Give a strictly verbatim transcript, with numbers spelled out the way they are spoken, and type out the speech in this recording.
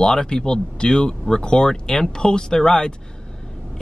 A lot of people do record and post their rides.